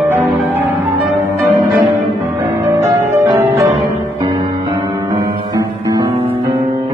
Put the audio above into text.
(no speech)